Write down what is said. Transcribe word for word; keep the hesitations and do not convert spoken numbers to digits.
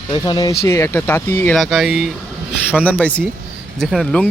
তো এখানে এসে একটা তাঁতি এলাকায় সন্ধান পাইছি, যেখানে লুঙ্গি।